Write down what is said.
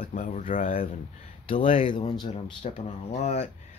Like my overdrive and delay, the ones that I'm stepping on a lot.